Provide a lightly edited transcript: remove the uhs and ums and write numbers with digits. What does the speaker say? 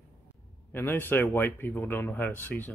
And they say white people don't know how to season.